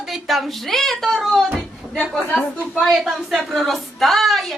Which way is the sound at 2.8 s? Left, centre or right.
Centre.